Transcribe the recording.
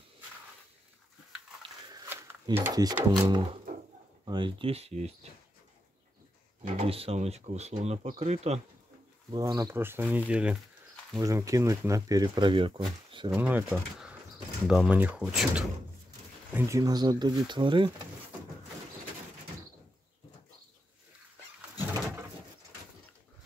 И здесь, по-моему, а здесь есть. Здесь самочка условно покрыта. Была на прошлой неделе. Можем кинуть на перепроверку. Все равно эта дама не хочет. Иди назад до детворы.